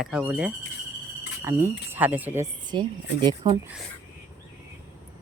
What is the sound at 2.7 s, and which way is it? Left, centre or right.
Speech, centre.